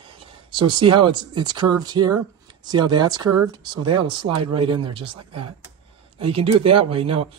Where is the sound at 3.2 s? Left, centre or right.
Right.